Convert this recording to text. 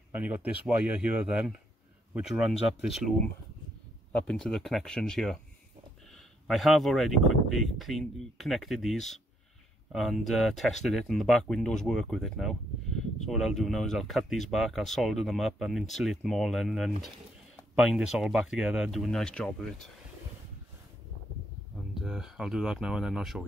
And you got this wire here then, which runs up this loom up into the connections here. I have already quickly connected these and tested it, and the back windows work with it now. So what I'll do now is I'll cut these back, I'll solder them up and insulate them all in and bind this all back together and do a nice job of it. And I'll do that now and then I'll show you.